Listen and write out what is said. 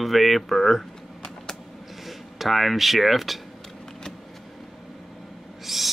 Vapor. Timeshift.